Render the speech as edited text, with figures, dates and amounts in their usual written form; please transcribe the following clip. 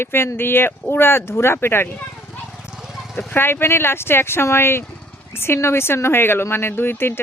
Pan দিয়ে উড়া ধুরা পেটারি। তো ফ্রাই প্যানে লাস্টে এক সময় ছিন্ন বিচ্ছিন্ন হয়ে গেল, মানে 2-3টে।